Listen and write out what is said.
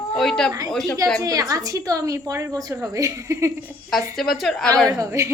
ওইটা ওইসব প্ল্যান ঠিক আছে, করেছিল। আছি তো আমি, পরের বছর হবে। আসছে বছর আবার হবে।